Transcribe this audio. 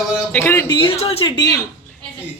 এখানে ডিল চলছে, ডিল। কি?